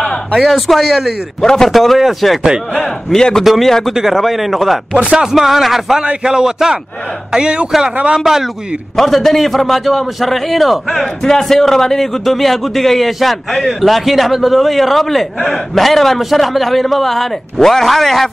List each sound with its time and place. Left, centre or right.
0.5 s a man's voice: centre
1.4 s a man's voice: centre
1.7 s a man's voice: centre
2.8 s a man's voice: centre
3.4 s a man's voice: centre
4.9 s a man's voice: right
5.2 s a man's voice: centre
6.2 s a man's voice: centre
8.2 s a man's voice: centre
8.9 s a man's voice: centre